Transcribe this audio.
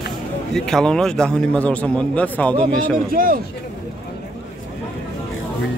Калонош 10,5 ҳазор сомон да савдо мешавад.